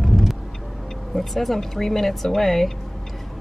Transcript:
It says I'm 3 minutes away.